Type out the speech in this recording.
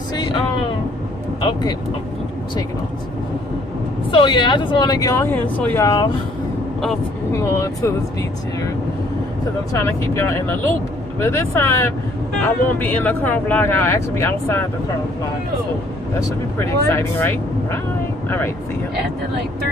She, okay, I'm shaking off. So yeah, I just want to get on here and show y'all us going to this beach here, because I'm trying to keep y'all in the loop. But this time, I won't be in the car vlog. I'll actually be outside the car vlogging. So that should be pretty exciting, right? Right. All right, see ya. After like 3.